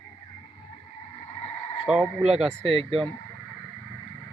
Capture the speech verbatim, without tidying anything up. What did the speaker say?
সবগুলা গাছে একদম।